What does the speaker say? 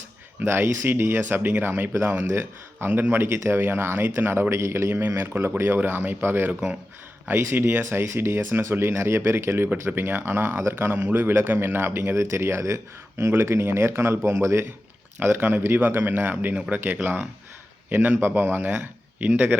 இந்த ஐசிடிஎஸ் அப்படிங்கிற அமைப்பு தான் வந்து அங்கன்வாடிக்கு தேவையான அனைத்து நடவடிக்கைகளையுமே மேற்கொள்ளக்கூடிய ஒரு அமைப்பாக இருக்கும். ஐசிடிஎஸ்ன்னு சொல்லி நிறைய பேர் கேள்விப்பட்டிருப்பீங்க. ஆனால் அதற்கான முழு விளக்கம் என்ன அப்படிங்கிறது தெரியாது உங்களுக்கு. நீங்கள் நேர்காணல் போகும்போது அதற்கான விரிவாக்கம் என்ன அப்படின்னு கூட கேட்கலாம். என்னன்னு பார்ப்போம் வாங்க. இன்டகிரேட்டட்.